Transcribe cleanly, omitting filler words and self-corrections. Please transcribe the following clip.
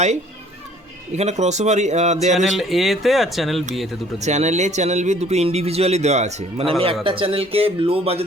এখানে ক্রসওভার দেওয়া। চ্যানেল এ তে আর চ্যানেল বি এতে দুটো। চ্যানেল এ, চ্যানেল বি দুটো ইন্ডিভিজুয়ালি দেওয়া আছে, মানে আমি একটা আলাদা আলাদা। চ্যানেলকে লো বাজেট।